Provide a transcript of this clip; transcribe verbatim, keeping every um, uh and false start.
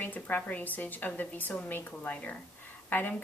The proper usage of the Viso Mako Lighter. Item.